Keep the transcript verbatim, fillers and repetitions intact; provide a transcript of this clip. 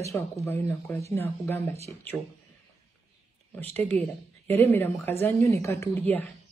Tasobola kuvayo nakola ki, nakugamba kyekyo. Okitegeera? Yalemera mu kazannyo ne katulya.